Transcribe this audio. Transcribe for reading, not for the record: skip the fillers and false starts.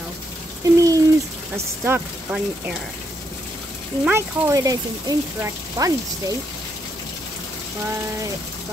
It means a stuck button error. We might call it as an incorrect button state, but